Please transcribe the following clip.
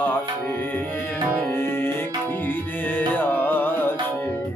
আসে, মেঘ ফিরে আসে।